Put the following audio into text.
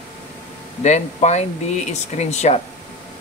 Then find the screenshot.